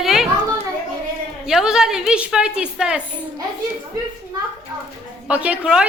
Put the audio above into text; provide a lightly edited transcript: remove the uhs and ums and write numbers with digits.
Ali? Yavuz Ali, wie spät ist es? Es ist 5 nach 8. Okay, Kreuz.